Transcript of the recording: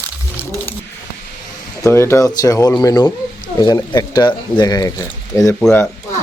তো এটা হচ্ছে হোল মেনু। এখানে একটা জায়গায় একটা এই যে পুরা।